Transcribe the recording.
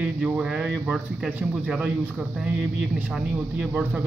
जो है ये बर्ड्स की कैल्शियम को ज़्यादा यूज़ करते हैं, ये भी एक निशानी होती है। बर्ड्स अगर।